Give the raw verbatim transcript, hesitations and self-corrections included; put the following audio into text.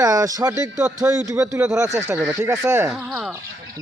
সঠিক তথ্য ইউটিউবে তুলে ধরার চেষ্টা করবে, ঠিক আছে? হ্যাঁ।